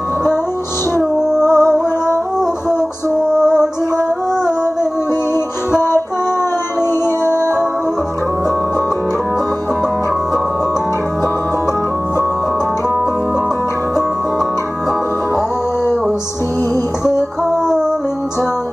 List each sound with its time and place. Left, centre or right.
0.9 s music: left
3.3 s music: centre
5.8 s music: left